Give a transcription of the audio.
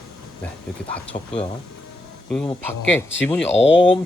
네, 이렇게 닫혔고요. 그리고 뭐 밖에 지분이 엄청.